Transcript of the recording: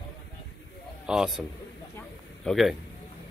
Awesome. Yeah. Okay.